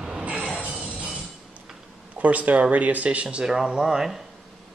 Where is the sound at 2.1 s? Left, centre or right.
Right.